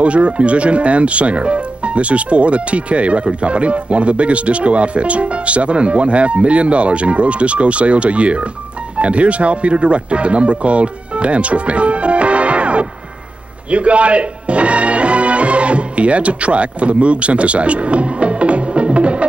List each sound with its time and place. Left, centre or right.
0.0 s speech: right
13.7 s music: right